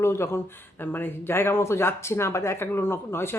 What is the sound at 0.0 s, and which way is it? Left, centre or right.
Speech, left.